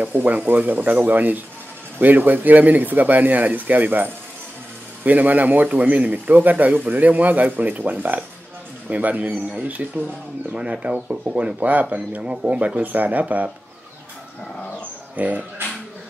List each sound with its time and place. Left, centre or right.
0.0 s speech: right
10.5 s speech: right
15.1 s speech: right